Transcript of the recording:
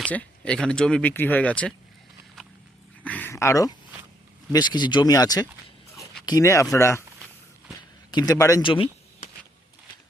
এখানে জমি বিক্রি হয়ে গেছে। আরও বেশ কিছু জমি আছে, কিনে আপনারা কিনতে পারেন জমি।